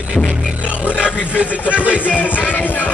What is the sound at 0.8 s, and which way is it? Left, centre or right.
Music, right.